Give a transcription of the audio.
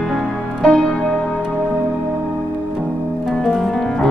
(no speech)